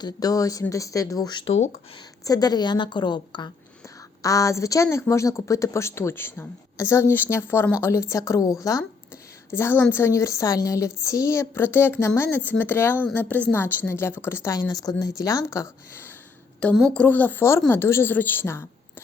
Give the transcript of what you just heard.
До 72 штук. Це дерев'яна коробка. А звичайно, їх можна купити поштучно. Зовнішня форма олівця кругла. Загалом це універсальні олівці, проте, як на мене, цей матеріал не призначений для використання на складних ділянках, тому кругла форма дуже зручна.